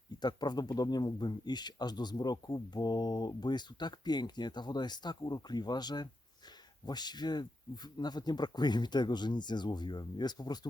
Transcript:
I tak prawdopodobnie mógłbym iść aż do zmroku, bo jest tu tak pięknie, ta woda jest tak urokliwa, że właściwie nawet nie brakuje mi tego, że nic nie złowiłem. Jest po prostu.